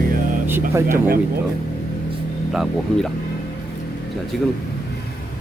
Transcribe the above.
18.5m 라고 합니다. 자, 지금.